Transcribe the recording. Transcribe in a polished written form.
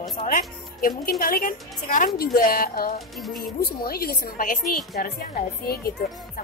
Soalnya ya mungkin kali kan sekarang juga ibu-ibu semuanya juga seneng pakai sneakers ya nggak sih gitu.